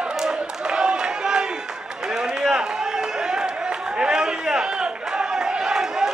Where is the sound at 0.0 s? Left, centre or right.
Centre.